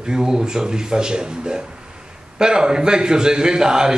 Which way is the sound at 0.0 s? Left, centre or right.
Centre.